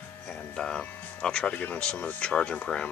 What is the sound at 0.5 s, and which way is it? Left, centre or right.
Speech, centre.